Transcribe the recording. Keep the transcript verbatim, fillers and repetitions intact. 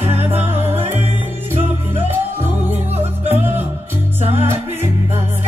Somebody.